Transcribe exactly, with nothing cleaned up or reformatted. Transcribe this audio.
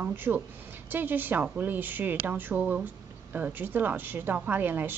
助。这只小狐狸是当初呃橘子老师到花莲来。